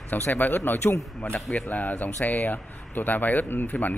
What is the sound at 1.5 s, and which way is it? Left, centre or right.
Speech, left.